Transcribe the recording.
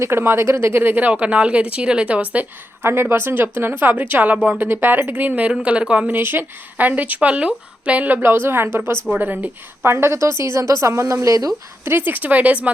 ఇక్కడ మా దగ్గర దగ్గర దగ్గర ఒక 4-5 చీరలు అయితే వస్తాయి. 100% చెప్తున్నాను. ఫ్యాబ్రిక్ చాలా బాగుంటుంది. Parrot green maroon colour combination and rich పళ్ళు, ప్లెయిన్లో blouse, hand purpose border అండి. పండగతో సీజన్తో సంబంధం లేదు. 365 డేస్.